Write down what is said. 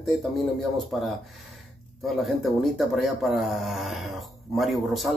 También enviamos para toda la gente bonita, para allá, para Mario Rosales.